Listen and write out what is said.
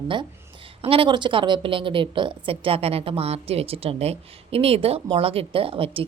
അങ്ങനെ കുറച്ച് കറിവേപ്പിലയും കൂടി ഇട്ട് സെറ്റാക്കാനായിട്ട് മാറ്റി വെച്ചിട്ടുണ്ട്. ഇനി ഇത് മുളകിട്ട് വറ്റി.